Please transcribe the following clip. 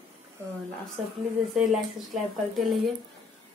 और आप सब प्लीज ऐसे ही लाइक सब्सक्राइब करते रहिए।